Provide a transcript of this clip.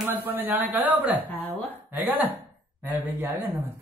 नमाज पढ़ने जाने कयो आपणे? हाँ, वो। हैगा ना? मेरे भेगी आवेगा नमाज।